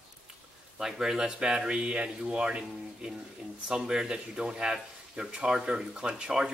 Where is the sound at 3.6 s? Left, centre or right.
Centre.